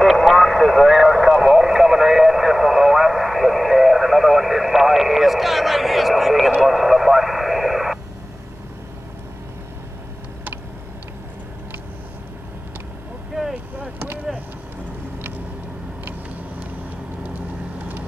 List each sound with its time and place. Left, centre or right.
0.0 s radio: centre
13.3 s vehicle: centre
13.7 s vehicle: right